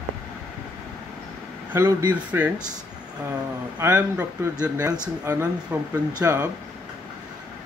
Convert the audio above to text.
Hello dear friends, I am Dr. Jarnail Singh Anand from Punjab.